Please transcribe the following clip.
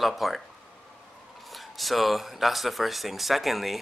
Apart. So that's the first thing. Secondly,